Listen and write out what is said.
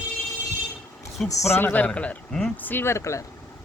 சூப்பரான colour. Silver colour. Silver colour.